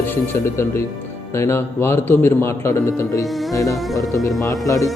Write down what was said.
దర్శించండి తండ్రి. నైనా వారితో మీరు మాట్లాడండి తండ్రి. నైనా వారితో మీరు మాట్లాడి.